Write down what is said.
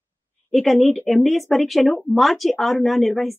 ఇక neat MDS పరీక్షను మార్చి 6న నిర్వహిస్తారు.